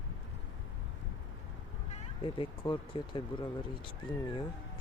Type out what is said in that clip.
Bebek korkuyor tabi, buraları hiç bilmiyor.